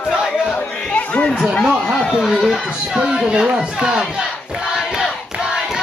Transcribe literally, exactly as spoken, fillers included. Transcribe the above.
Windsor not happy with the speed of the ref's count.